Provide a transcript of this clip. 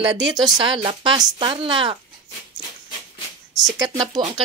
Dito sa La Paz, Tarlac. Sikat na po ang